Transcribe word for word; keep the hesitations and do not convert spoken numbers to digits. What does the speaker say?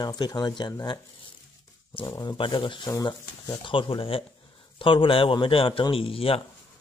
样非常的简单。那我们把这个绳子给它掏出来，掏出来，我们这样整理一下。